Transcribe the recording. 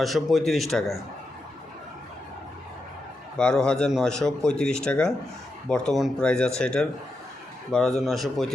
935 টাকা, 12,935 টাকা বর্তমান প্রাইস আছে এটার, 12,935।